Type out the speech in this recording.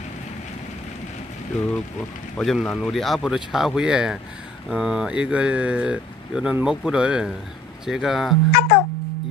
쭉 오줌난 우리 앞으로 차후에 이걸 이런 목불을 제가.